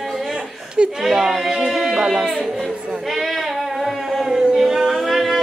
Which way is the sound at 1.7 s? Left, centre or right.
Centre.